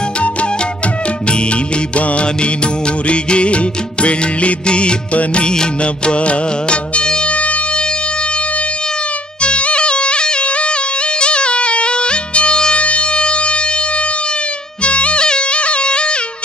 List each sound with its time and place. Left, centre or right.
1.5 s music: left
7.3 s music: left
9.4 s music: left
12.7 s siren: left
14.8 s music: left